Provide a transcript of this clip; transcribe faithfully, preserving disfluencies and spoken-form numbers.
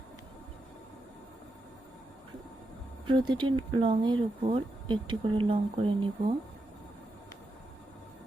প্রতিটি লংয়ের উপর একটি করে লং করে নিব।